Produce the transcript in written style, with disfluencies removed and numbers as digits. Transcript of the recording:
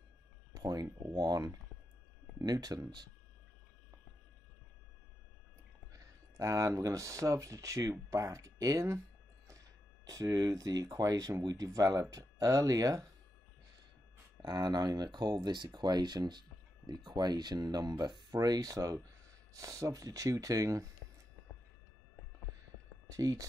0.1 newtons. And we're going to substitute back in to the equation we developed earlier, and I'm going to call this equation equation number 3. So substituting T2